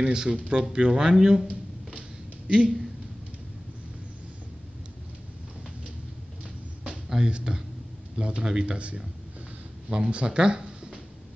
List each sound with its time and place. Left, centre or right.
0.0 s speech: right
2.4 s speech: right
7.1 s speech: right